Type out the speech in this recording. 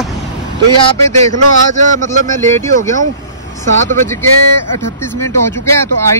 तो यहाँ पे देख लो, आज मतलब मैं लेट ही हो गया हूँ, 7:38 हो चुके हैं। तो आई।